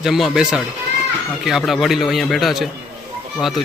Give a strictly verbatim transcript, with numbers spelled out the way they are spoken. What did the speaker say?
જમવા બેસાડી. બાકી આપણા વડીલો અહીંયા બેઠા છે, વાતો.